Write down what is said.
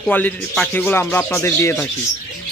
কোয়ালিটির পাখিগুলো আমরা আপনাদের দিয়ে থাকি।